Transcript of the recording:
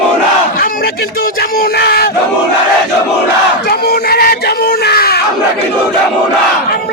আমরা কিন্তু যমুনা, যমুনা রে যমুনা, যমুনা রে যমুনা, আমরা কিন্তু যমুনা।